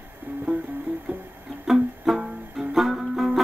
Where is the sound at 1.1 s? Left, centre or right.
Right.